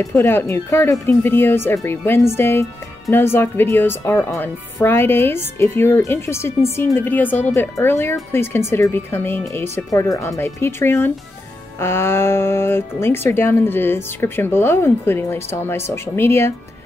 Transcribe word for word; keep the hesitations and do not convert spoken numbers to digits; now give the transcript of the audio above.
I put out new card opening videos every Wednesday. Nuzlocke videos are on Fridays. If you're interested in seeing the videos a little bit earlier, please consider becoming a supporter on my Patreon. Uh, links are down in the description below, including links to all my social media.